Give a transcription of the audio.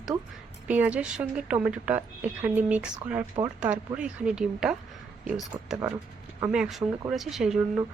তো পেঁয়াজের সঙ্গে টমেটোটা এখানে মিক্স করার পর তারপরে এখানে ডিমটা ইউজ করতে পারো। আমি একসঙ্গে করেছি সেই জন্য।